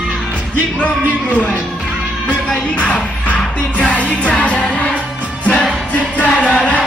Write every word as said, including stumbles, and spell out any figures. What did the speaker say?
ยิ่งร่มยิ่งรวย มือไปยิ่งต่ำตีนกายิ่งมา